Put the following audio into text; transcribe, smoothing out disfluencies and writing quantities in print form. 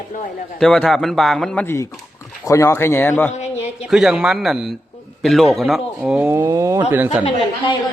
ร้อยแล้วก็ แต่ว่าถ้ามันบางมันสิขอยอแค่แหยนบ่ คืออย่างมันนั่นเป็นโรคอะเนาะโอ้มันเป็นจังซั่น มันไก่